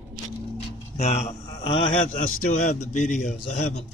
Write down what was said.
Now, I still have the videos. I haven't